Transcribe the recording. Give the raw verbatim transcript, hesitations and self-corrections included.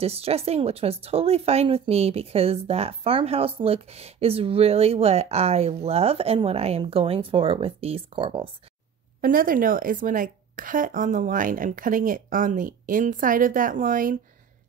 distressing, which was totally fine with me because that farmhouse look is really what I love and what I am going for with these corbels. Another note is when I cut on the line, I'm cutting it on the inside of that line.